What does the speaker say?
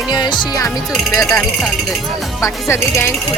आणि अशी आम्ही चुकलोय, आता आम्ही चाललोय. चला, बाकी सगळी गँग.